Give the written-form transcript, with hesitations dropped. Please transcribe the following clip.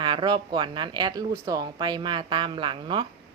รอบก่อนนั้นแอดรูด2ไปมาตามหลังเนาะ